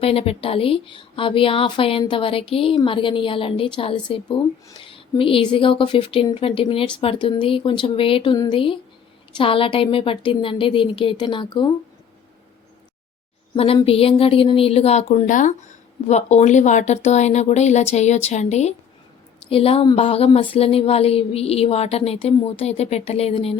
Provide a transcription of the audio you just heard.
పైన పెట్టాలి. అవి ఆఫ్ అయ్యేంత వరకు మరగనియ్యాలండి చాలాసేపు. ఈజీగా ఒక 15-20 మినిట్స్ పడుతుంది. కొంచెం వెయిట్ ఉంది, చాలా టైమే పట్టిందండి దీనికి అయితే నాకు. మనం బియ్యం కడిగిన నీళ్ళు కాకుండా ఓన్లీ వాటర్తో అయినా కూడా ఇలా చేయొచ్చండి. ఇలా బాగా మసలనివ్వాలి ఈ వాటర్ని అయితే. మూత అయితే పెట్టలేదు నేను.